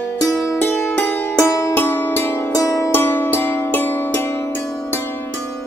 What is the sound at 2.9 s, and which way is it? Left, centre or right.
Music, left.